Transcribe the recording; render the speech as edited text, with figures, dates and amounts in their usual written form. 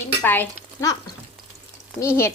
กินไปเนาะ มีเห็ด